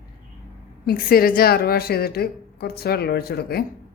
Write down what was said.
മിക്സിയുടെ jar wash ചെയ്തിട്ട് കുറച്ച് വെള്ളം ഒഴിച്ച് കൊടുക്കുക.